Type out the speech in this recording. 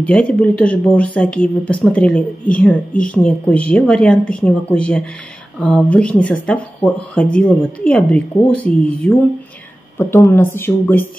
Дяди были тоже баурсаки, и вы посмотрели ихние коже, вариант ихнего коже. В их состав входило вот и абрикос, и изюм. Потом нас еще угостили.